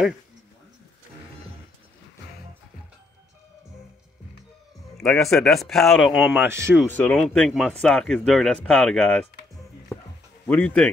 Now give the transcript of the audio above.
Like I said, that's powder on my shoe, so don't think my sock is dirty. That's powder, guys. What do you think?